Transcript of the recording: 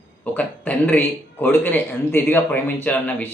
ఒక తండ్రి కొడుకుని ఎంత ఇదిగా ప్రేమించాలన్న విషయం.